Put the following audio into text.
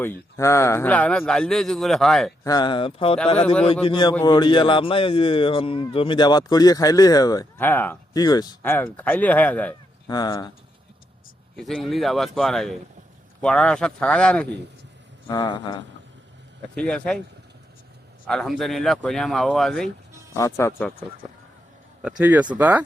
বই। হ্যাঁ। যেগুলো আমরা গাইলে যেগুলো হয়। হ্যাঁ, ফাও টাকা দিয়ে বই কিনিয়ে পড়িয়ে লাভ নাই, ওই যে এখন জমি আবাদ করিয়ে খাইলেই হয়ে যায়। হ্যাঁ। কি কইস? হ্যাঁ, খাইলে হয়ে যায়। হ্যাঁ। কিছু ইংলিশ আবাদ করার আগে পড়ার আশা থাকা যায় নাকি? হ্যাঁ হ্যাঁ। ঠিক আছে, আলহামদুলিল্লাহ, কইনাম আও আজই। আচ্ছা আচ্ছা আচ্ছা আচ্ছা, তা ঠিক আছে তা।